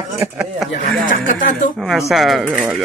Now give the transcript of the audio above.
Ya, caket atuh. Masa.